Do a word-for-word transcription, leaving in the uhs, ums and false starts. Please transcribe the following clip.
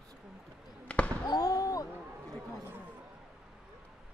おお。でかい。